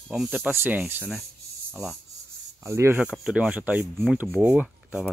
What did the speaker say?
Vamos ter paciência, né? Olha lá. Ali eu já capturei uma jataí muito boa, que estava